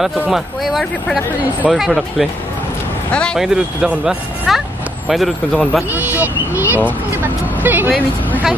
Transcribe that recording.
Chokma. Oe, wallpaper dakpile. Wallpaper dakpile. Bye bye. Bang·ede rut kujakonba? Ha? Bang·ede rut kujakonba? Oh. Oe, mi hai.